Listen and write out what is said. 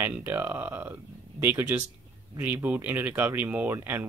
they could just reboot into recovery mode and